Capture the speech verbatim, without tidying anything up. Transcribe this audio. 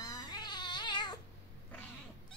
(no speech)